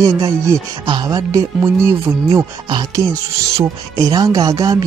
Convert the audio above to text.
Nga ye abadde munyiivu nnyo ak'ensusso era ng'agambye.